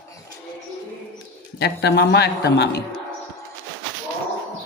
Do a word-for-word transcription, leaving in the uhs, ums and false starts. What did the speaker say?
একটা মামা, একটা মামি।